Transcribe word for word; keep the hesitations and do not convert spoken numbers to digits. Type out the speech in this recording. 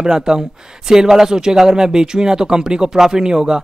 बनाता हूँ। सेल वाला सोचेगा अगर मैं बेचूँ ही ना तो कंपनी को प्रॉफिट नहीं होगा।